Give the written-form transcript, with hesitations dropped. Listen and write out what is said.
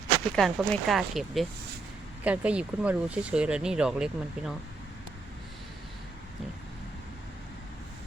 พี่การก็ไม่กล้าเก็บเด้ พี่การก็หยิบขึ้นมาดูเฉยๆเลยนี่ดอกเล็กมันพี่น้อง นี่